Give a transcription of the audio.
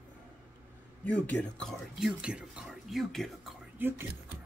You get a card, you get a card, you get a card, you get a card.